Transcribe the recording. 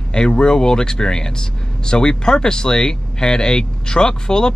A real world experience. So we purposely had a truck full of